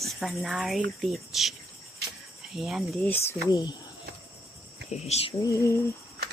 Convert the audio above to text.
Fanari Beach. Ayan, this way. This way.